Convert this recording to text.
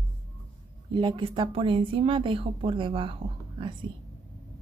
Y la que está por encima dejo por debajo, así.